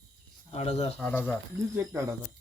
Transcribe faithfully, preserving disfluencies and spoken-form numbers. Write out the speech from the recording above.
আট হাজার। আট হাজার। দিচ্ছি একটা আট হাজার।